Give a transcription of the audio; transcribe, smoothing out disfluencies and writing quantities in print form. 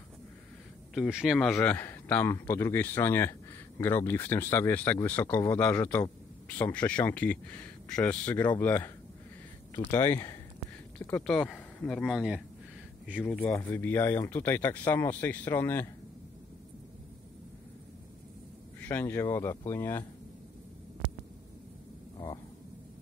Tu już nie ma, że tam po drugiej stronie grobli w tym stawie jest tak wysoko woda, że to są przesiąki przez groble tutaj. Tylko to normalnie źródła wybijają. Tutaj tak samo z tej strony. Wszędzie woda płynie. O.